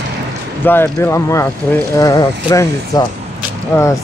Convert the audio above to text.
Da je bila moja frendica.